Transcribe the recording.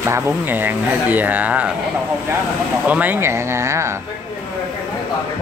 3-4 ngàn hay gì hả? Có mấy ngàn à?